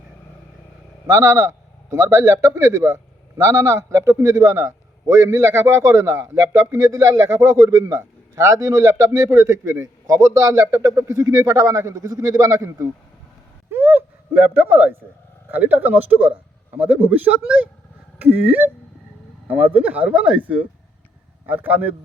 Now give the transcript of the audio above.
না না না, তোমার ভাই ল্যাপটপ কিনে দিবা? না না না, ল্যাপটপ কিনে দিবা না। ও এমনি লেখাপড়া করে না, ল্যাপটপ কিনে দিলে আর লেখাপড়া করবেন না, সারাদিন ওই ল্যাপটপ নিয়ে পড়ে থাকবে না। খবরদার, ল্যাপটপ ট্যাপটপ কিছু কিনে পাঠাবা না কিন্তু, কিছু কিনে দিবা না কিন্তু। ল্যাপটপ মারাইছে, খালি টাকা নষ্ট করা, আমাদের ভবিষ্যৎ নেই। কি আমার জন্য হার বানাইছো আর কানের।